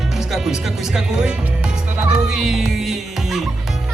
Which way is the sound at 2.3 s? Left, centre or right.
Centre.